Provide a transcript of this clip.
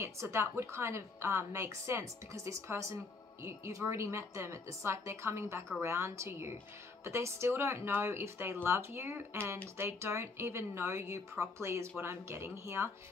So that would kind of make sense, because this person, you've already met them. It's like they're coming back around to you, but they still don't know if they love you, and they don't even know you properly is what I'm getting here.